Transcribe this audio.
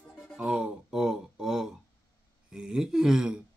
Oh, oh, oh.